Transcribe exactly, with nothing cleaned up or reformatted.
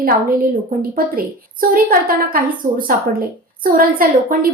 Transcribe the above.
लावलेले लोखंडी पत्रे चोरी करताना काही चोर सापडले. चोरांचा लोखंडी.